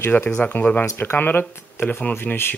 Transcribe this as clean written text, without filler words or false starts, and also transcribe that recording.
Exact când vorbeam despre cameră, telefonul vine și